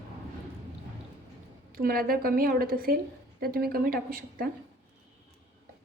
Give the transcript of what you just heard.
तुम्हाला जर कमी आवडत असेल तर तुम्ही कमी टाकू शकता.